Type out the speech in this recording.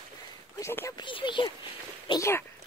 Where's that little piece right here? Right here.